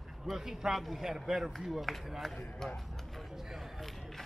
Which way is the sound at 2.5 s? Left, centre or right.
Centre.